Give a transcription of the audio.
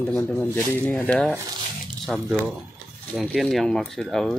Teman-teman, jadi ini ada sabdo. Mungkin yang maksud Awi.